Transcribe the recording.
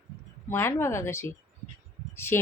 मान बघा कशी.